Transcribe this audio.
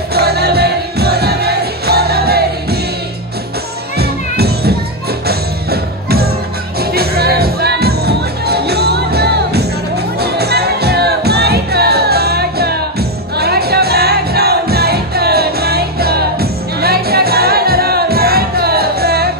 Kolaveri, Kolaveri, Kolaveri.